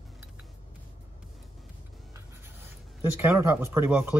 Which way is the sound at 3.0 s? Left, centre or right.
Centre.